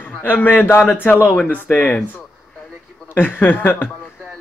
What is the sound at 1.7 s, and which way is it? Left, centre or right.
Speech, centre.